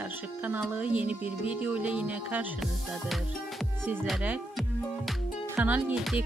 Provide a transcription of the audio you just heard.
Karışık kanalı yeni bir video ile yine karşınızdadır. Sizlere Kanal 7.